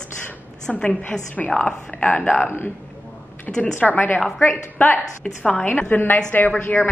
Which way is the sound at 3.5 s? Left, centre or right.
Left.